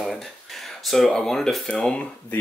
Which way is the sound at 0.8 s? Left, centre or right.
Centre.